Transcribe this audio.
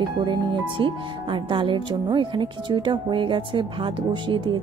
করে নিয়েছি। আর ডালের জন্য এখানে খিচুড়িটা হয়ে গেছে, ভাত বসিয়ে দিয়েছি।